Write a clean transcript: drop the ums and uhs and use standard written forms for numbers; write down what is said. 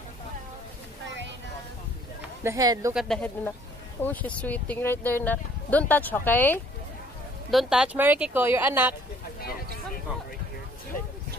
The head, look at the head, nak. Oh, she's sweating right there, nak. Don't touch, okay? Don't touch. Marikiko, your anak.